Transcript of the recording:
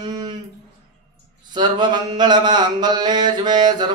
सर्वमंगलमांगल्ये शिवे।